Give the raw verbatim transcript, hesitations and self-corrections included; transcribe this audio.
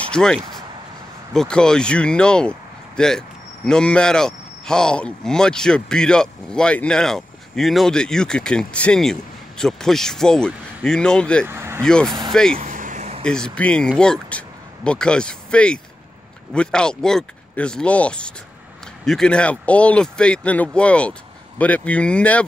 Strength, because you know that no matter how much you're beat up right now, you know that you can continue to push forward. You know that your faith is being worked, because faith without work is lost. You can have all the faith in the world, but if you never